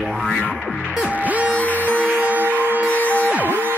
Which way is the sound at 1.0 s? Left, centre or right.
Right.